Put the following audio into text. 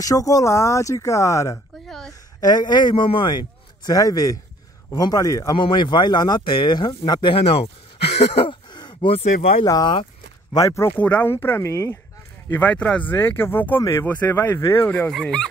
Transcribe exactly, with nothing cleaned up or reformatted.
Chocolate, cara. É, ei, mamãe, você vai ver. Vamos pra ali. A mamãe vai lá na terra. Na terra não. Você vai lá, vai procurar um pra mim e vai trazer que eu vou comer. Você vai ver, Urielzinho.